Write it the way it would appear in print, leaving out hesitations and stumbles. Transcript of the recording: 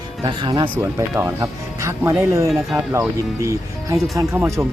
ราคาหน้าสวนไปต่อนะครับ ทักมาได้เลยนะครับ เรายินดีให้ทุกท่านเข้ามาชม